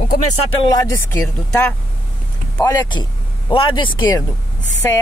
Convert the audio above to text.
Vou começar pelo lado esquerdo, tá? Olha aqui, lado esquerdo,